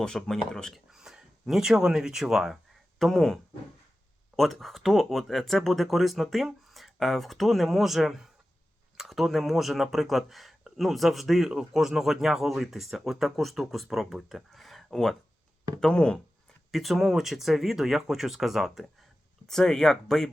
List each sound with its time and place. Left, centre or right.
0.0 s speech: centre
0.9 s speech: centre
3.0 s speech: centre
16.7 s speech: centre
19.5 s speech: centre